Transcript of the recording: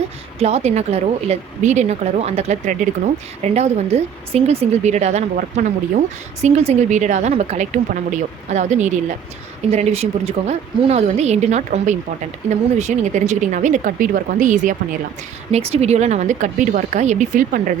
Cloth என்ன கலரோ இல்லை bead என்ன கலரோ அந்த கலர் த்ரெட் எடுக்கணும். ரெண்டாவது வந்து சிங்கிள் சிங்கிள் பீடடாக தான் நம்ம ஒர்க் பண்ண முடியும். சிங்கிள் சிங்கிள் பீடடாக தான் நம்ம கலெக்ட்டும் பண்ண முடியும், அதாவது நீடில். இந்த ரெண்டு விஷயம் புரிஞ்சுக்கோங்க. மூணாவது வந்து எண்டு not ரொம்ப இம்பார்ட்டன்ட். இந்த மூணு விஷயம் நீங்கள் தெரிஞ்சுக்கிட்டீங்கன்னாவே இந்த cut beat work வந்து ஈஸியாக பண்ணிடலாம். நெக்ஸ்ட் வீடியோவில் நான் வந்து கட் பீட் ஒர்க்கை எப்படி ஃபில் பண்ணுறது.